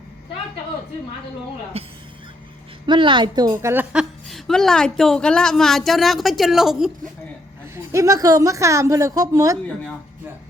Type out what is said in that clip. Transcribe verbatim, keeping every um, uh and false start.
เจ้าจะเออซื้อมาจะลงเหรอ มันหลายโตกันละ มันหลายโตกันละมาเจ้านะก็จะลง ให้ให้พูด อีมะเขือมะขามเพนเลยครบหมด ชื่ออย่างเนี้ย เนี่ย